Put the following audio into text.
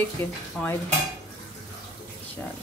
Chicken oil.